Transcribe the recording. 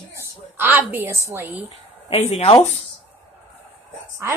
Obviously. Anything else? I